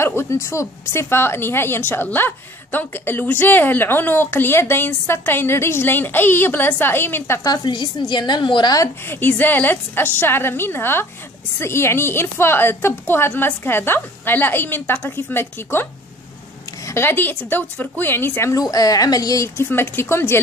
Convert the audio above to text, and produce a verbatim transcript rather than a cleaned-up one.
وتنتفوه بصفة نهائية ان شاء الله. donc الوجه، العنق، اليدين، الساقين، الرجلين، اي بلاصة، اي منطقة في الجسم ديالنا المراد إزالة الشعر منها. يعني une fois طبقوا هذا الماسك هذا على اي منطقة كيف ما قلت لكم، غادي تبداو تفركوا، يعني تعملوا آه، عملية كيف ما قلت لكم ديال.